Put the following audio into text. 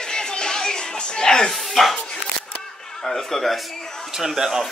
Yes! All right, let's go, guys. You turn that off.